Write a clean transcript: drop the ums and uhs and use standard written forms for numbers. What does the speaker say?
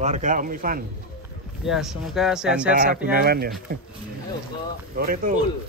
Keluarga Om Ivan. Ya, semoga sehat-sehat sapinya. Gunawan ya. Sore itu.